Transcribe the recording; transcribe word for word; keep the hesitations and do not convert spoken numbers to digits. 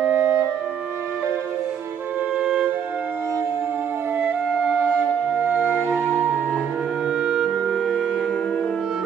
(no speech)